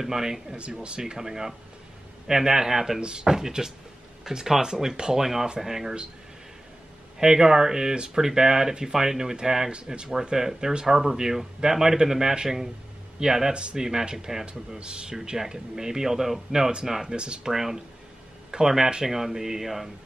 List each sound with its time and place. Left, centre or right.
0.0 s a man's voice: centre
3.0 s a man's voice: right
5.2 s a man's voice: centre
7.2 s a man's voice: centre
17.1 s speech: right
17.5 s a man's voice: centre